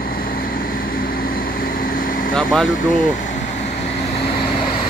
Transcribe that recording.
Trabalho do